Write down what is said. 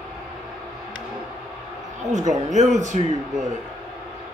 I was gonna give it to you, but.